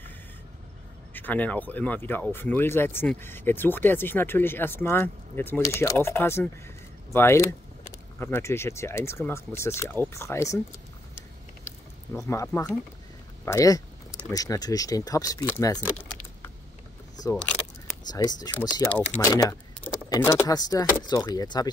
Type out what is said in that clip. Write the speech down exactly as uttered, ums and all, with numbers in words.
Ich kann den auch immer wieder auf null setzen. Jetzt sucht er sich natürlich erstmal. Jetzt muss ich hier aufpassen, weil ich habe natürlich jetzt hier eins gemacht, muss das hier aufreißen. Nochmal abmachen, weil ich möchte natürlich den Topspeed messen. So, das heißt, ich muss hier auf meine Enter-Taste. Sorry, jetzt habe ich